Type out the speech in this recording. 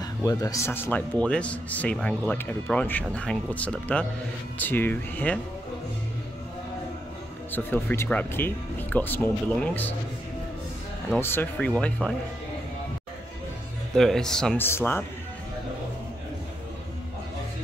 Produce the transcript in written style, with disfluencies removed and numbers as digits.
Where the satellite board is, same angle like every branch, and the hangboard set up there, to here. So feel free to grab a key if you've got small belongings. And also free Wi-Fi. There is some slab.